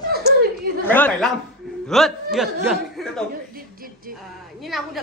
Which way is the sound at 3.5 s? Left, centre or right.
Right.